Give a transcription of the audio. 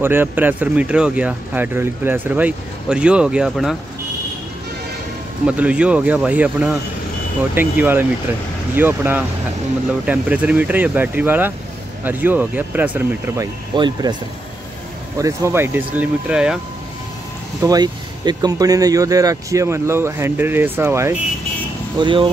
और यह pressure metre हो गया, हाइड्रोलिक प्रेशर भाई। और यो हो गया अपना, मतलब यो हो गया भाई अपना और टंकी वाला मीटर, यो अपना मतलब टेम्परेचर मीटर है, ये बैटरी वाला। और यो हो गया प्रेशर मीटर भाई, ऑयल प्रेशर। और इसमें भाई डिजिटल मीटर आया। तो भाई एक कंपनी ने यो दे रखी है, मतलब हैंडल ऐसा भाई। और यो।